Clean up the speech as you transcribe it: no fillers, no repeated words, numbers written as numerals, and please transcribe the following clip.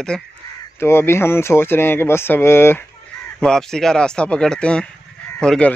थे। तो अभी हम सोच रहे हैं कि बस अब वापसी का रास्ता पकड़ते हैं और घर।